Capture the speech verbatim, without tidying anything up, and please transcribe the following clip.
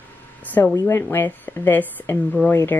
So we went with this embroidered.